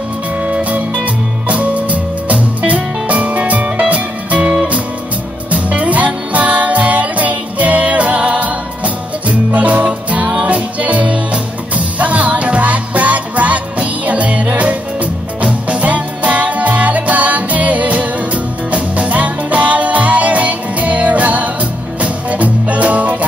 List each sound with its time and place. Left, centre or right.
0.4 s music: right